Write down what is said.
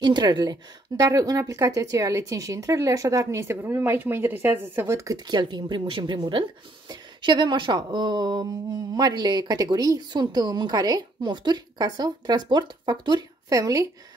Intrările. Dar în aplicația aceea le țin și intrările, așadar nu este problemă. Aici mă interesează să văd cât cheltui în primul și în primul rând. Și avem așa, marile categorii sunt mâncare, mofturi, casă, transport, facturi, family.